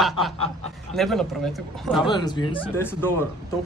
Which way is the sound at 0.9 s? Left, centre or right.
Centre.